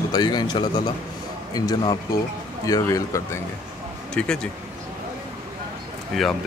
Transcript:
बताइएगा, इंशाअल्लाह ताला इंजन आपको ये अवेल कर देंगे। ठीक है जी, ये आप।